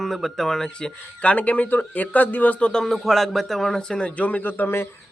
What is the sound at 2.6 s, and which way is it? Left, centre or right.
Speech, left.